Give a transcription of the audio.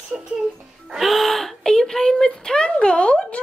Are you playing with Tangled?